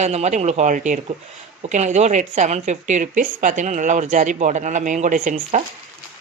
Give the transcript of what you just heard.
அந்த மாதிரி உங்களுக்கு குவாலிட்டி இருக்கும். ஓகேங்களா? இதோட ரேட் 750 ருபீஸ். பார்த்தீங்கன்னா நல்லா ஒரு ஜரி பார்டர், நல்லா மேங்கோ டிசைன்ஸ் தான்.